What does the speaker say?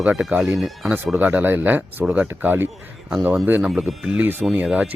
சுடுகாட்டு காளின்னு. ஆனால் சுடுகாடெல்லாம் இல்லை, சுடுகாட்டு காளி. அங்கே வந்து நம்மளுக்கு பில்லி சூனி ஏதாச்சும்.